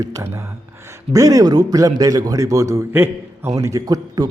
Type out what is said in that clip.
ಇರ್ತಾನ? ಬೇರೆಯವರು film dialogue ಹೊಡಿಬೋದು, ಅವನಿಗೆ ಕೊಟ್ಟು.